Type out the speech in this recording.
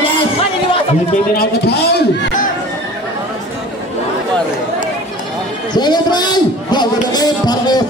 May tinawag na foul. Second try. Go again para kay.